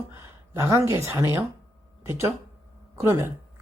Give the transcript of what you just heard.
나간 게 4네요. 됐죠? 그러면.